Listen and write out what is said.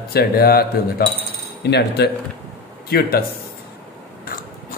ചെടാ തീർന്നിട്ടോ. ഇനി അടുത്ത് ക്യൂട്ടസ്.